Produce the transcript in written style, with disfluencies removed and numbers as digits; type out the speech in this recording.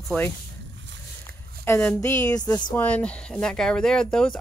Hopefully. And then these, this one and that guy over there, those